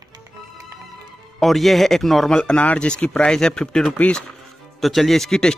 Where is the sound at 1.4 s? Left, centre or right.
Centre.